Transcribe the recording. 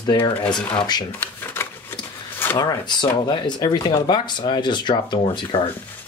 There as an option. All right, so that is everything on the box. I just dropped the warranty card.